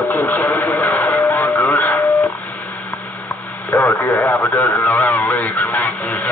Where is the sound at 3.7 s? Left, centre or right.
Left.